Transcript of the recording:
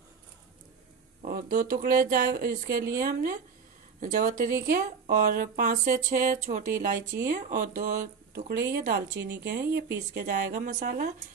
और 2 टुकड़े जाए इसके लिए हमने जावित्री के, और 5 से 6 छोटी इलायची हैं और 2 टुकड़े ये दालचीनी के हैं। ये पीस के जाएगा मसाला।